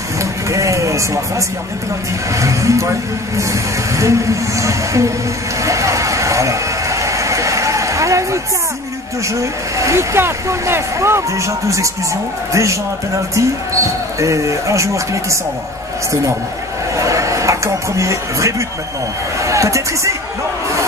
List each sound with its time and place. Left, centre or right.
0.2 s vehicle: right
2.3 s speech: right
3.9 s speech: right
5.6 s a sound: right
9.3 s speech: right
13.3 s speech: right
16.9 s a sound: right
19.4 s speech: right